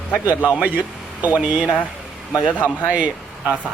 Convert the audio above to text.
ถ้าเกิดเราไม่ยึดตัวนี้นะ มันจะทำให้อาสา